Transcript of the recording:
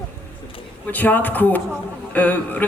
Початку.